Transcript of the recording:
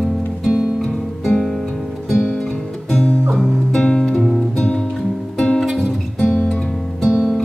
(no speech)